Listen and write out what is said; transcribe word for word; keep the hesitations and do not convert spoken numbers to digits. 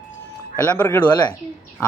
എല്ലാം പെറുക്കിയിടും അല്ലേ?